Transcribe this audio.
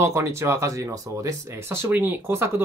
こんにちは、カジノそうです。久しぶりに工作動